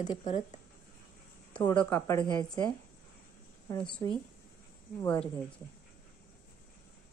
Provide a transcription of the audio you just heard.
परत थोडं कापड घ्यायचं आहे आणि सुई वर घ्यायची.